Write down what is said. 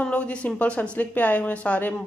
हम लोग जी simple Sunsilk पे आए हुए हैं सारे।